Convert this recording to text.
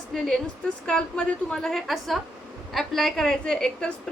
बसलेली आहे. नुसतं स्काल्पमध्ये तुम्हाला हे असं अप्लाय करायचं आहे. एकतर.